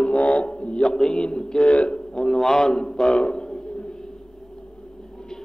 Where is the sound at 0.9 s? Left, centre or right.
Left.